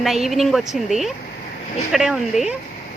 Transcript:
నిన్న ఈవినింగ్ వచ్చింది, ఇక్కడే ఉంది.